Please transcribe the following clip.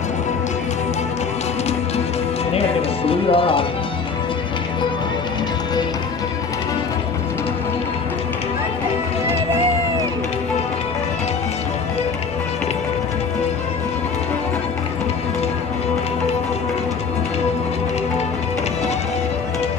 And they are going to salute our audience.